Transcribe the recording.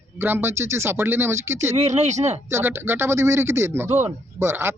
ग्रामपंचायतची सापडली नाही म्हणजे किती आहेत? विहीर नाहीच ना. त्या गटामध्ये विहिरी किती आहेत मग? दोन. बरं.